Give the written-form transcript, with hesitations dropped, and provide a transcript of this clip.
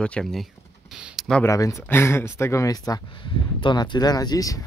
Ciemniej. Dobra, więc z tego miejsca to na tyle na dziś.